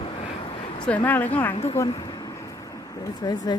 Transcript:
สวยมากเลยข้างหลังทุกคน สวยสวยสวย。